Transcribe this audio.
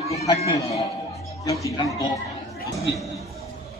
公开课要紧张的多。